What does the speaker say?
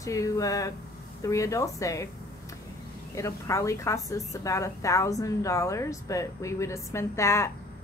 To the Rio Dulce. It'll probably cost us about $1,000, but we would have spent that.